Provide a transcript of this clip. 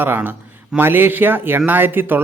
ആണ്. മലേഷ്യ 8,900.